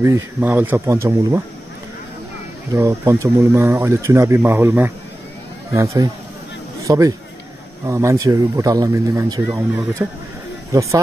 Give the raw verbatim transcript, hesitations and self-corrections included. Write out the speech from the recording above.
माहौल छ पञ्चमूलमा र पञ्चमूलमा अहिले चुनावी माहौलमा यहाँ चाहिँ सबै मान्छेहरू भोट हाल्न मिल्ने मान्छेहरू आउनुभएको छ र।